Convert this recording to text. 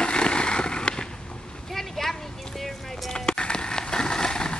You kind of got me in there, my bad.